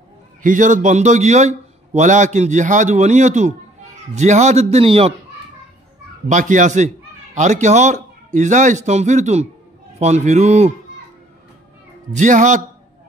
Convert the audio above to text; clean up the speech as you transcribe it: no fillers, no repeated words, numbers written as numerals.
Hijrot bondo ói giyói, walakin jihadu wa niyatu, jihad edde niyot baki asé. Ar ki hoór? Iza istunfirtum fanfiru. Jihad